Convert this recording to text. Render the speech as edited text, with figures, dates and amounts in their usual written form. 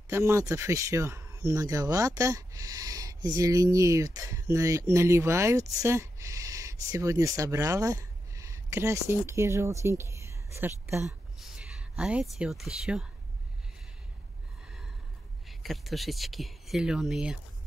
Томатов еще многовато. Зеленеют, наливаются. Сегодня собрала красненькие, желтенькие сорта. А эти вот еще картошечки зеленые.